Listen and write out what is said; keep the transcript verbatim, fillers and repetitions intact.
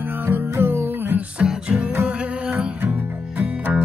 All alone inside your head.